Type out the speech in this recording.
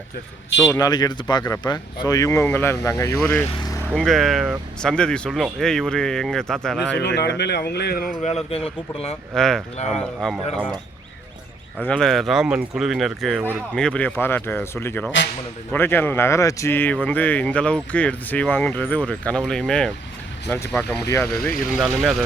So ஒரு நாளைக்கு எடுத்து பார்க்குறப்ப ஸோ இவங்கெல்லாம் இருந்தாங்க. இவர் உங்கள் சந்ததி சொல்லும், இவர் எங்கள் தாத்தாடா, இவர் நாலு மேலே அவங்களே எதனா ஒரு வேலை இருக்கு, எங்களை கூப்பிடலாம். ஆமாம் ஆமாம் ஆமாம். அதனால் ராமன் குழுவினருக்கு ஒரு மிகப்பெரிய பாராட்டை சொல்லிக்கிறோம். கொடைக்கானல் நகராட்சி வந்து இந்த அளவுக்கு எடுத்து செய்வாங்கன்றது ஒரு கனவுலையுமே நினச்சி பார்க்க முடியாதது. இருந்தாலுமே அதை.